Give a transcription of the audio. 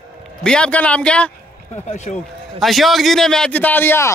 भैया आपका नाम क्या? अशोक। अशोक जी ने मैच जिता दिया।